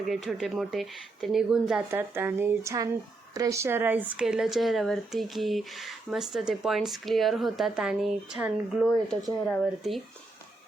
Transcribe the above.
सगळे छोटे मोठे ते निघून जातात आणि छान प्रेशराईज केलं चेहऱ्यावरती की मस्त ते पॉईंट्स क्लिअर होतात आणि छान ग्लो येतो चेहऱ्यावरती.